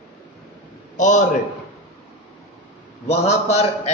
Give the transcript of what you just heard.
और वहां पर।